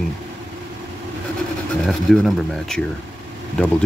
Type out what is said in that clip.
I have to do a number match here. Double.